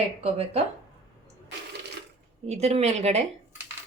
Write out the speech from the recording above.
ಇಟ್ಕೋಬೇಕು. ಇದ್ರ ಮೇಲ್ಗಡೆ.